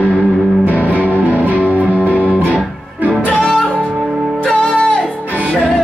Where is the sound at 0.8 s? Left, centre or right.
Left.